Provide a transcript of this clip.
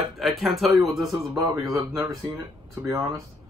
I can't tell you what this is about because I've never seen it, to be honest.